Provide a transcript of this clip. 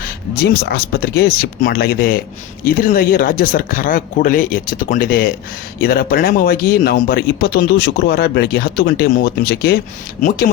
ಜಿಮ್ಸ್ ಆಸ್ಪತ್ರೆಗೆ ಶಿಫ್ಟ್ ಮಾಡಲಾಗಿದೆ. ಇದರಿಂದಾಗಿ ರಾಜ್ಯ ಸರ್ಕಾರ ಕೂಡಲೇ ಎಚ್ಚೆತ್ತುಕೊಂಡಿದೆ. ಇದರ ಪರಿಣಾಮವಾಗಿ ನವೆಂಬರ್ 21 ಶುಕ್ರವಾರ ಬೆಳಗ್ಗೆ 10 ಗಂಟೆ 30 ನಿಮಿಷಕ್ಕೆ ಮುಖ್ಯಮಂತ್ರಿ.